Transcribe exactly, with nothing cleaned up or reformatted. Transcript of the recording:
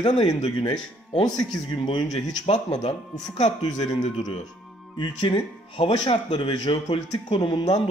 Haziran ayında güneş on sekiz gün boyunca hiç batmadan ufuk hattı üzerinde duruyor. Ülkenin hava şartları ve jeopolitik konumundan